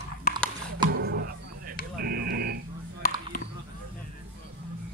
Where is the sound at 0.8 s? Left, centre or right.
Right.